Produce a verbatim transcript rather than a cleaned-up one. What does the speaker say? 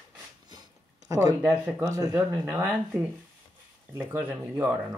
Anche Poi dal secondo sì. giorno in avanti le cose migliorano.